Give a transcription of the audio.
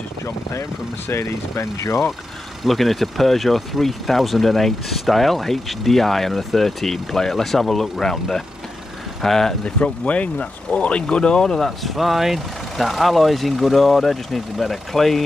This is John Payne from Mercedes-Benz York, looking at a Peugeot 3008 style HDI on a 13 plate. Let's have a look round there. The front wing, that's all in good order, that's fine. That alloy's in good order, just needs a better clean.